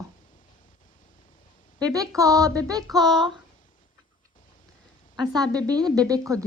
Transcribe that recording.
Bebeko, bebeko. Asel bebeğini bebeko diyor.